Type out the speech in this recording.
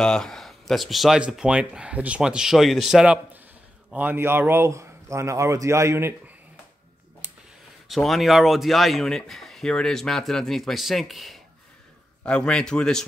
That's besides the point. I just want to show you the setup on the RO, on the RODI unit. So on the RODI unit, here it is mounted underneath my sink. I ran through this.